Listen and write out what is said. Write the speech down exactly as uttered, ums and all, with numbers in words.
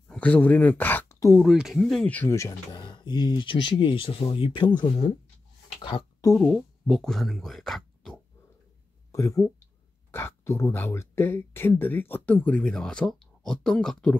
그래서 우리는 각도를 굉장히 중요시한다. 이 주식에 있어서 이평선은 각도로 먹고 사는 거예요. 각도. 그리고 각도로 나올 때 캔들이 어떤 그림이 나와서 어떤 각도로.